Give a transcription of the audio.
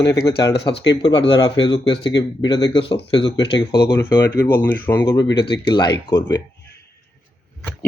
থাকলে চ্যানেলটা সাবস্ক্রাইব করবে, আর যারা ফেসবুক পেজ থেকে ভিডিও দেখতেছো ফেসবুক পেজটাকে ফলো করবে, ফেভারিট করবে, অনুসরণ করবে, ভিডিওতে একটি লাইক করবে।